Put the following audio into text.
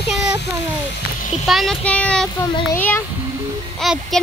Tiene la panadería.